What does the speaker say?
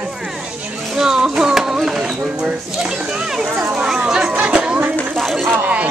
No.